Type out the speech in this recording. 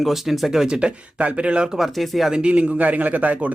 Questions ഒക്കെ വെച്ചിട്ട്. താല്പര്യമുള്ളവർക്ക് പർച്ചേസ് ചെയ്യുക. അതിന്റെ ലിങ്കും കാര്യങ്ങളൊക്കെ താഴെ.